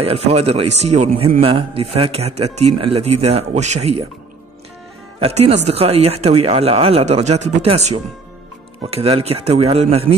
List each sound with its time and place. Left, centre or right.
0.0 s a man's voice: right
5.2 s a man's voice: right